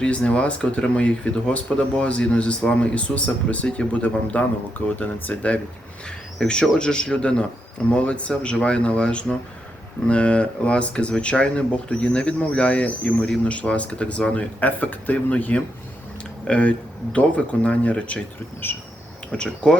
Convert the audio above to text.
Різні ласки, отримує їх від Господа Бога, згідно зі словами Ісуса: "Просіть, і буде вам дано", Луки 11.9. Якщо, отже ж, людина молиться, вживає належно ласки звичайної, Бог тоді не відмовляє йому рівно ж ласки так званої ефективної до виконання речей трудніших. Отже,